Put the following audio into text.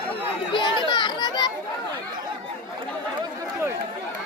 भेंडी मारणार बे.